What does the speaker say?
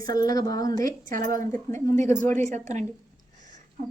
చల్లగా బాగుంది, చాలా బాగా అనిపిస్తుంది. ముందు ఇక జోడు తీసేస్తానండి.